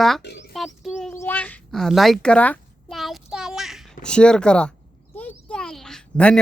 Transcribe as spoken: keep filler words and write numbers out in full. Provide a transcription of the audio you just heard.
Like करा, share करा. धन्यवाद.